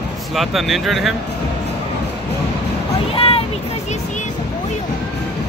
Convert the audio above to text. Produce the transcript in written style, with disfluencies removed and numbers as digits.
Zlatan injured him? Oh yeah, because you see his oil.